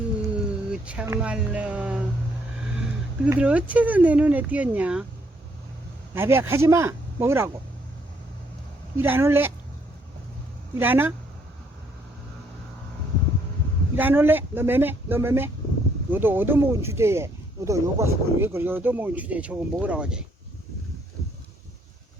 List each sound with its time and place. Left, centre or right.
0.7 s speech: centre
6.1 s speech: centre
9.0 s speech: centre
10.8 s speech: centre
13.9 s speech: centre